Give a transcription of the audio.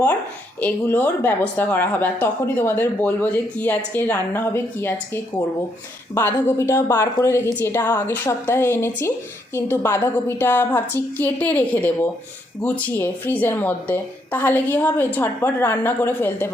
পর এগুলোর ব্যবস্থা করা হবে। আর তখনই তোমাদের বলবো যে কি আজকে রান্না হবে, কি আজকে করব। বাঁধাকপিটাও বার করে রেখেছি, এটা আগের সপ্তাহে এনেছি, কিন্তু বাঁধাকপিটা ভাবছি কেটে রেখে দেবো গুছিয়ে ফ্রিজের মধ্যে, তাহলে কি হবে, ঝটপট রান্না করে ফেলতে।